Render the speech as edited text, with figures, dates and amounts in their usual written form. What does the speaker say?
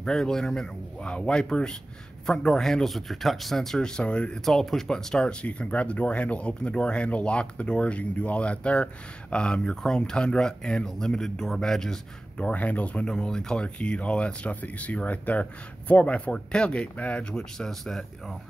Variable intermittent wipers, front door handles with your touch sensors. So it's all push button start, so you can grab the door handle, open the door handle, lock the doors. You can do all that there. Your chrome Tundra and limited door badges, door handles, window molding, color keyed, all that stuff that you see right there. 4x4 tailgate badge, which says that, you know,